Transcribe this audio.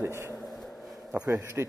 Dafür steht.